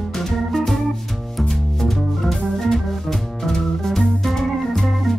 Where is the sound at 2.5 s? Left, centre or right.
Centre.